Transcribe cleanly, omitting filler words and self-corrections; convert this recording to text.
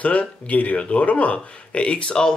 geliyor. Doğru mu? X 6.